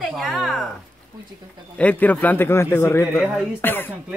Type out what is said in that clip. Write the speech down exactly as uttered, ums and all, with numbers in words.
Ya. Eh, tiro plante con este gorrito. Ahí está la chancleta.